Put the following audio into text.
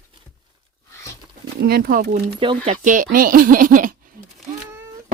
เงินพ่อบุญจงจากเกะนี่